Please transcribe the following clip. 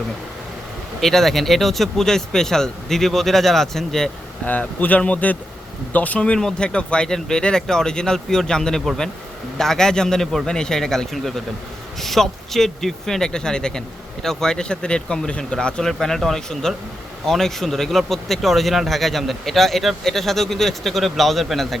এটা দেখেন, এটা হচ্ছে পূজা স্পেশাল। দিদি বৌদিরা যারা আছেন যে পূজার মধ্যে দশমীর মধ্যে একটা হোয়াইট অ্যান্ড রেডের একটা অরিজিনাল পিওর জামদানি পরবেন, ঢাকায় জামদানি পরবেন, এই শাড়িটা কালেকশন করে ফেলবেন। সবচেয়ে ডিফারেন্ট একটা শাড়ি দেখেন, এটা হোয়াইটের সাথে রেড কম্বিনেশন করা। আঁচলের প্যানেলটা অনেক সুন্দর, অনেক সুন্দর। এগুলোর প্রত্যেকটা অরিজিনাল ঢাকায় জামদানি। এটার সাথেও কিন্তু এক্সট্রা করে ব্লাউজের প্যানেল থাকবে।